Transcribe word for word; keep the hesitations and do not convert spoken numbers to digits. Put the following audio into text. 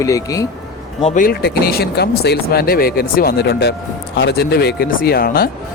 ലേക്ക് mobile technician come സെയിൽസ്മാൻ്റെ vacancy വന്നിട്ടുണ്ട്. Urgent വേക്കൻസിയാണ്.